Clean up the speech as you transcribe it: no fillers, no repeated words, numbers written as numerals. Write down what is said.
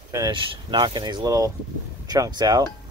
Finished knocking these little chunks out.